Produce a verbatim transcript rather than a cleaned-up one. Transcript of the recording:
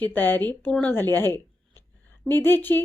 तयारी पूर्ण झाली आहे. निधीची.